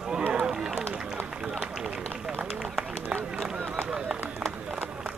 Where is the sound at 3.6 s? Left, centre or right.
Right.